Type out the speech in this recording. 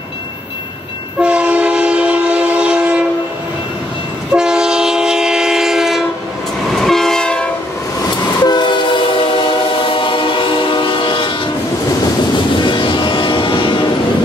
(no speech)